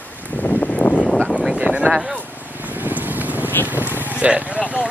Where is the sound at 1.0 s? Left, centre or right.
Left.